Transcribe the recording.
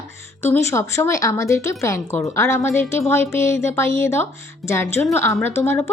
তুমি সবসময় আমাদেরকে প্র্যাঙ্ক করো আর আমাদেরকে ভয় পাইয়ে দাও, যার জন্য আমরা তোমার ওপর।